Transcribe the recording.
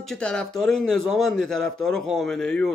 که طرفدار این نظامن دیگه، طرفدار خامنه ای و.